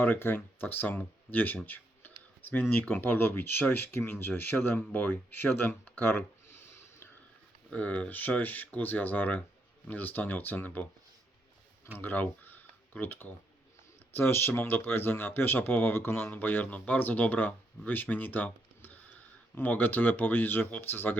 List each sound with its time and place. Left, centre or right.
0.0 s speech: left
7.7 s speech: centre
11.9 s speech: left